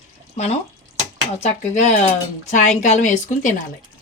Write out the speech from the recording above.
మనం చక్కగా సాయంకాలం వేసుకుని తినాలి.